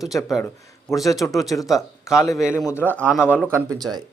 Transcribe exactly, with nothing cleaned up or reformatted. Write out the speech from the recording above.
చెప్పాడు. గుడిసె చుట్టూ చిరుత కాలి వేలిముద్ర ఆనవాళ్లు కనిపించాయి.